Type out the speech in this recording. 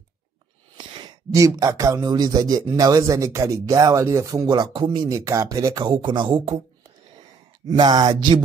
Jibu akaniuliza, je, naweza nikaligawa lile fungu la kumi nikapeleka huku na huku? Na jibu.